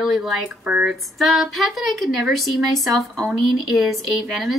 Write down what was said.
Really like birds. The pet that I could never see myself owning is a venomous